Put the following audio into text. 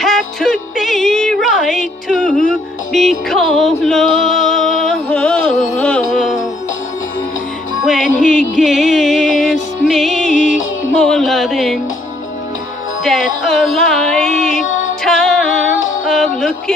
Have to be right to be called love. When he gives me more loving than a lifetime of looking.